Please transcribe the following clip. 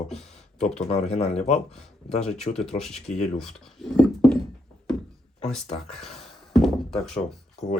Тобто на оригінальний вал навіть чути трошечки є люфт. Ось так. Так що, кого